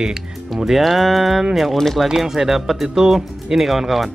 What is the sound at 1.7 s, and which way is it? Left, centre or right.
Speech, centre.